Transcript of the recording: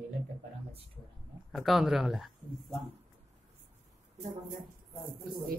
இல்லத்தை பராமரிச்சுட்டு வராங்க. அக்கா வந்துருவாங்களே. வாங்க.